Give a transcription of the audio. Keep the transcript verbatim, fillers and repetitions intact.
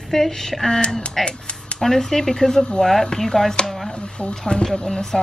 Fish and eggs. Honestly, because of work, you guys know I have a full-time job on the side.